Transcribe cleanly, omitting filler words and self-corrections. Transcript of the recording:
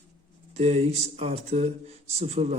Dx artı 0 ile.